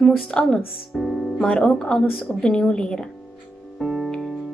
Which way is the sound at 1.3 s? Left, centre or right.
Centre.